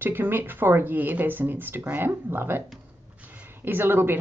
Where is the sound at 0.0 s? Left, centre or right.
Right.